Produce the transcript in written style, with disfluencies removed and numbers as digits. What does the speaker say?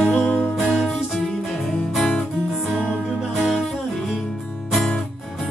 を抱きしめ急ぐばかり。